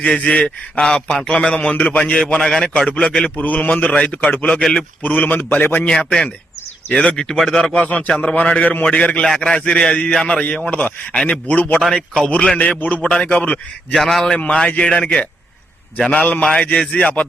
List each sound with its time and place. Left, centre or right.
0.0 s a man's voice: centre
4.5 s a man's voice: centre
5.0 s a man's voice: left
5.9 s a man's voice: centre
7.6 s a man's voice: centre
9.2 s a man's voice: centre
11.9 s a man's voice: centre
12.5 s a man's voice: left
13.9 s a man's voice: centre
14.3 s a man's voice: centre